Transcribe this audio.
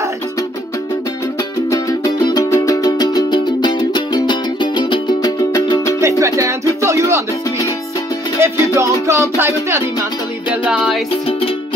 They threaten to throw you on the streets if you don't comply with their demands to leave their lies.